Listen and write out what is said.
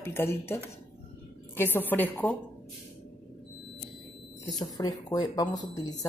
Picaditas, queso fresco, vamos a utilizar.